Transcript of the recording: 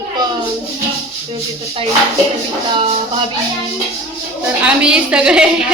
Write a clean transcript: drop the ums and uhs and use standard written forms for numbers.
पण योगिता ताई, सविता भाभी, तर आम्ही सगळे.